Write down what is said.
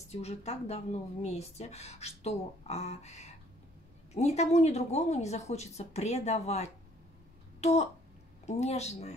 Уже так давно вместе, что ни тому, ни другому не захочется предавать то нежное.